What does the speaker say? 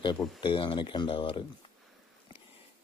പുട്ട് അങ്ങനെയൊക്കെ ഉണ്ടാവാറ്.